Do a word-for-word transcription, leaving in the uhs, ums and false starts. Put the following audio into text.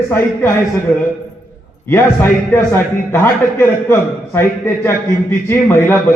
साहित्य आहे सगळं, या साहित्यासाठी दहा टक्के रक्कम साहित्याच्या किमतीची महिला.